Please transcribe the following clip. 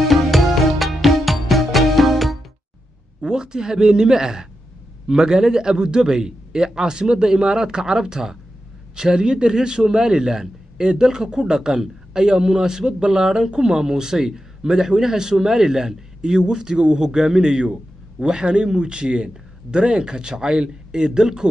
Wakhti habeennimo ah magaalada Abu Dhabi ee caasimadda Imaaraadka Carabta, jaaliyadda reer Somaliland ee dalka ku dhaqan ayaa munaasabad ballaadhan ku maamuusay madaxweynaha Somaliland iyo wafdiga uu hogaaminayo, waxaanay muujiyeen dareenka jacayl ee dalkooda.